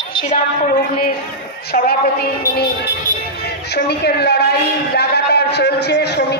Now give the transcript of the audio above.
শ্রীরামপুর হুগলির সভাপতি, উনি শ্রমিকের লড়াই লাগাতার চলছে। শ্রমিক।